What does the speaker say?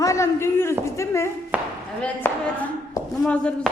Halen duyuyoruz biz, değil mi? Evet. Evet. Namazlarımızı.